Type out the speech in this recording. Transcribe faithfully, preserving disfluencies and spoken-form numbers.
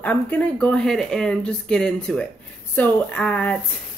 I'm gonna go ahead and just get into it. So at